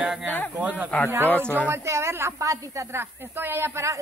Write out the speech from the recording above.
Acoso. Yo volteé a ver las patis atrás. Estoy allá parada.